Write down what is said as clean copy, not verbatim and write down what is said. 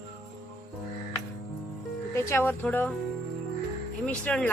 त्याच्यावर थोडं हे मिश्रण.